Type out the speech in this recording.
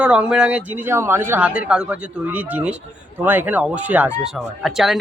রং বেরঙের জিনিস এবং মানুষের হাতের কারুকার্য তৈরির জিনিস, তোমরা এখানে অবশ্যই আসবে সবাই। আর চ্যানেল।